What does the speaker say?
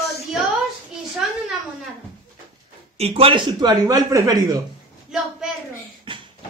Dios y son una monada. ¿Y cuál es tu animal preferido? Los perros.